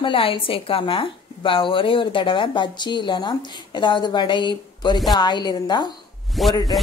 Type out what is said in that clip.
normal oil சேர்க்காம ஒரே ஒரு தடவை பஜ்ஜி இல்லைன்னா ஏதாவது வடை பொரித்த ஆயில் இருந்தால் ஒரு